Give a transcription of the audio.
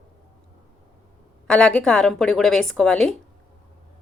అలాగే కారం పొడి కూడా వేసుకోవాలి.